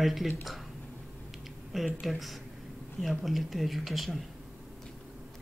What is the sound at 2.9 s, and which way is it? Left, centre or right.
Speech, centre.